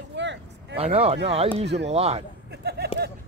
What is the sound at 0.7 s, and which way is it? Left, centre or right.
Speech, right.